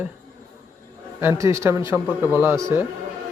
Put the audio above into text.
Antihistamine সম্পর্কে বলা আছে।